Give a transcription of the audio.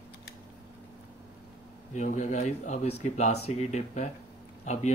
ये हो गया गाइस। अब इसकी प्लास्टिक की डिप है। अब ये।